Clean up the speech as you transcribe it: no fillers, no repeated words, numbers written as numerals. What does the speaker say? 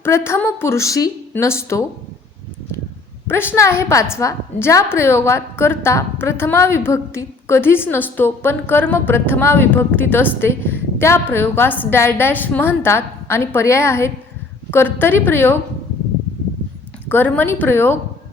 प्रथम पुरुषी नसतो. प्रश्न आहे पाचवा, ज्या प्रयोगात कर्ता प्रथमा विभक्तीत कधीच नसतो पण कर्म प्रथमा विभक्तीत असते त्या प्रयोगास डॅश डॅश म्हणतात. आणि पर्याय आहेत कर्तरी प्रयोग, कर्मणी प्रयोग.